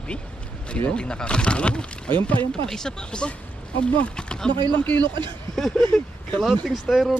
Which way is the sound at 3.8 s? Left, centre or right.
Left.